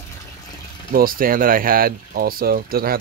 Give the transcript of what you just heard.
Little stand that I had also doesn't have